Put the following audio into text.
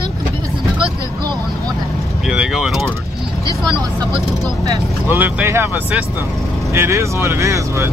Think it's because they go on order. Yeah, they go in order. This one was supposed to go first. Well, if they have a system, it is what it is, but.